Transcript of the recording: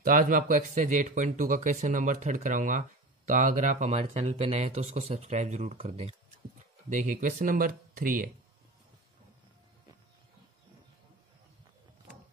तो आज मैं आपको एक्सरसाइज 8.2 का question number third कराऊंगा। तो अगर आप हमारे चैनल पर नए हैं तो उसको सब्सक्राइब जरूर कर दें। देखिए क्वेश्चन नंबर 3 है।